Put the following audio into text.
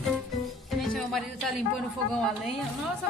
Gente, meu marido tá limpando o fogão a lenha. Nossa,